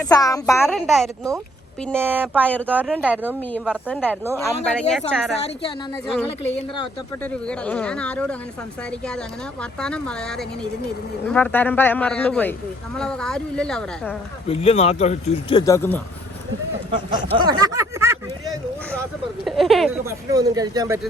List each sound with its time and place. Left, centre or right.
0.0 s speech: centre
7.3 s speech: centre
9.6 s speech: centre
14.4 s speech: centre
16.9 s speech: centre
20.3 s speech: centre